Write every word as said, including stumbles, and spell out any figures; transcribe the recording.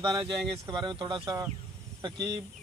बताना चाहेंगे इसके बारे में थोड़ा सा कि।